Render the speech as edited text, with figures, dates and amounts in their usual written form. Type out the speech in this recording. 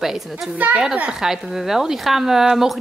Eten natuurlijk, hè? Dat begrijpen we wel. Die gaan we, mogen.